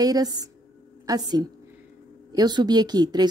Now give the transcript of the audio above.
Assim. Eu subi aqui 3